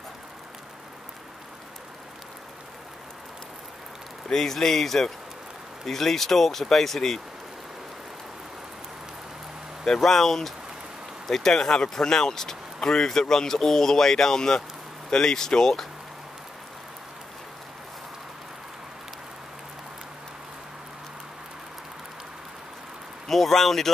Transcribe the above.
These leaf stalks are basically, they're round, they don't have a pronounced groove that runs all the way down the leaf stalk. More rounded.